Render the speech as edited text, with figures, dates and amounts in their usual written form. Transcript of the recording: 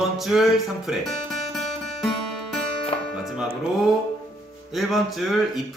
줄 3프렛, 마지막으로 1번 줄 2.